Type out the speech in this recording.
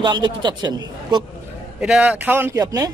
দাম দেখতে চাচ্ছেন? এটা খাওয়ান কি আপনি?